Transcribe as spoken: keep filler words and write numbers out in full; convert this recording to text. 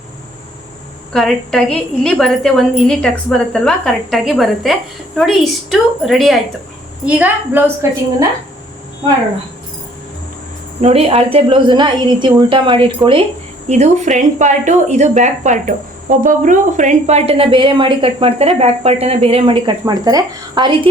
ಕರೆಕ್ಟಾಗಿ ಇಲ್ಲಿ ಬರುತ್ತೆ. ಒಂದು ಇಲ್ಲಿ ಟಕ್ಸ್ ಬರುತ್ತಲ್ವ, ಕರೆಕ್ಟಾಗಿ ಬರುತ್ತೆ. ನೋಡಿ, ಇಷ್ಟು ರೆಡಿ ಆಯಿತು. ಈಗ ಬ್ಲೌಸ್ ಕಟ್ಟಿಂಗನ್ನು ಮಾಡೋಣ. ನೋಡಿ, ಅಳತೆ ಬ್ಲೌಸನ್ನ ಈ ರೀತಿ ಉಲ್ಟಾ ಮಾಡಿ ಇಟ್ಕೊಳ್ಳಿ. ಇದು ಫ್ರಂಟ್ ಪಾರ್ಟು, ಇದು ಬ್ಯಾಕ್ ಪಾರ್ಟು. ಒಬ್ಬೊಬ್ಬರು ಫ್ರಂಟ್ ಪಾರ್ಟನ್ನು ಬೇರೆ ಮಾಡಿ ಕಟ್ ಮಾಡ್ತಾರೆ, ಬ್ಯಾಕ್ ಪಾರ್ಟನ್ನು ಬೇರೆ ಮಾಡಿ ಕಟ್ ಮಾಡ್ತಾರೆ. ಆ ರೀತಿ.